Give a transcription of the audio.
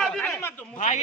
भाई।